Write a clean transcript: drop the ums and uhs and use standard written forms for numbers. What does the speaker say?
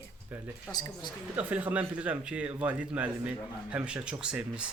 Bəli. Başqa-başqa. Bir də Ofeliya xanım, mən bilirəm ki, Valid müəllimi həmişə çox sevmisiniz.